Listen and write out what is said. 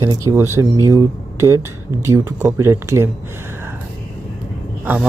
এখানে কি বলছে, muted due to copyright claim. আমার।